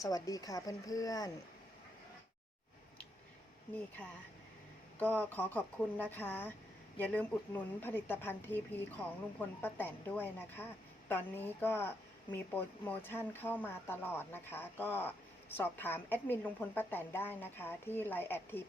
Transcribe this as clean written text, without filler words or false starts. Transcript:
สวัสดีค่ะเพื่อนๆ นี่ค่ะ ก็ขอขอบคุณนะคะ อย่าลืมอุดหนุนผลิตภัณฑ์TP ของลุงพลป้าแตนด้วยนะคะ ตอนนี้ก็มีโปรโมชั่นเข้ามาตลอดนะคะ ก็สอบถามแอดมินลุงพลป้าแตนได้นะคะ ที่ Line @TP.